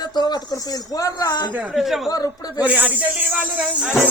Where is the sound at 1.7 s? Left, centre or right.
Centre.